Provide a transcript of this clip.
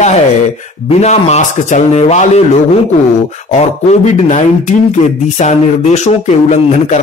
है। बिना मास्क चलने वाले लोगों को और कोविड-19 के दिशा निर्देशों के उल्लंघन।